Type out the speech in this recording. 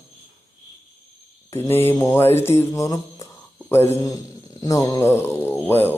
പിന്നെ ഈ 3200-ഉം വരുന്നുള്ള.